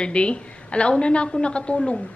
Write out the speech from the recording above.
Alauna na ako nakatulog.